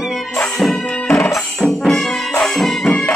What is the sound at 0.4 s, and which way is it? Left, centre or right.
Music, centre.